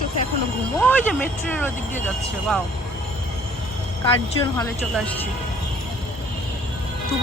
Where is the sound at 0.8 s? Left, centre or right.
Centre.